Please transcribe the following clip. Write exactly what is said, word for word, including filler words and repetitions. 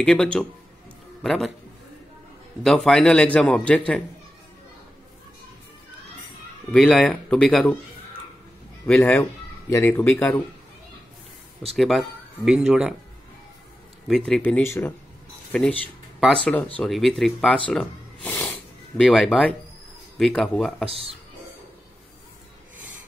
ठीक है बच्चों, बराबर। The final exam object है, विल आया टू बी का रूप, will have यानी टू बी का रूप, उसके बाद बीन जोड़ा, V three finished, finish passed, sorry V three passed, B Y by, we का हुआ अस।